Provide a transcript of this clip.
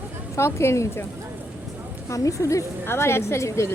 সব খেয়ে নিয়েছো, আমি শুধু আবার এক শালিক দেখলাম।